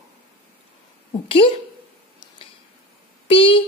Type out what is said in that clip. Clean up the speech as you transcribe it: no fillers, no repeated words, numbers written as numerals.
Okay. P.